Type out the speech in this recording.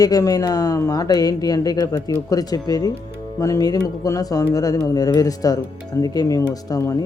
ప్రత్యేకమైన మాట ఏంటి అంటే ఇక్కడ ప్రతి ఒక్కరు చెప్పేది, మనం ఏది మొక్కుకున్నా స్వామివారు అది మాకు నెరవేరుస్తారు, అందుకే మేము వస్తామని.